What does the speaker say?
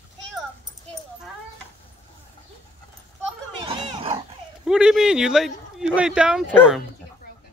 Caleb. Welcome in. What do you mean? You laid down for him.